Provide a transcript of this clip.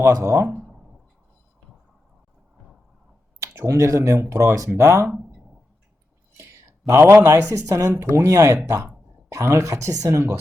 넘어가서 조금 전에 했던 내용 돌아가겠습니다. 나와 나의 sister는 동의하였다. 방을 같이 쓰는.